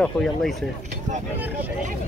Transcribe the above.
أخويا الله يسهل.